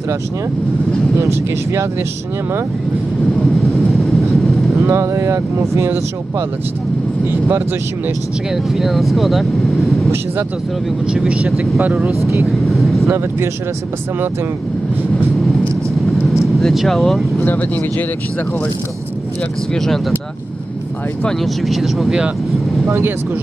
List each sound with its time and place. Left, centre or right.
1.2 s speech: right
3.7 s vehicle: centre
4.8 s speech: right
8.7 s speech: centre
11.1 s speech: centre
12.6 s vehicle: centre
13.0 s speech: right
16.5 s speech: centre
17.5 s speech: left
21.6 s speech: centre